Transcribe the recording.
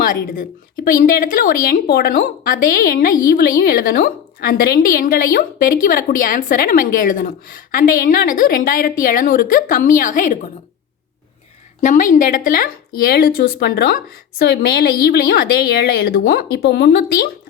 மாறிடுது. இப்போ இந்த இடத்துல ஒரு எண் போடணும், அதே எண்ணை ஈவுலையும் எழுதணும். அந்த ரெண்டு எண்களையும் பெருக்கி வரக்கூடிய ஆன்சரை நம்ம இங்கே எழுதணும். அந்த எண்ணானது 2700க்கு கம்மியாக இருக்கணும். நம்ம இந்த இடத்துல 7 சூஸ் பண்ணுறோம். ஸோ மேலே ஈவுலையும் அதே 7 எழுதுவோம். இப்போ 300.